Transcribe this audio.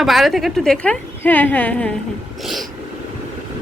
বাইরে থেকে একটু দেখায়। হ্যাঁ হ্যাঁ হ্যাঁ হ্যাঁ।